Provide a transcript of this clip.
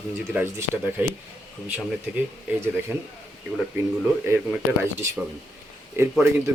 আমি যদি রাইস ডিশটা দেখাই খুবই সামনের থেকে, এই যে দেখেন এগুলোর পিনগুলো, এরকম একটা রাইস ডিশ পাবেন। এরপরে কিন্তু।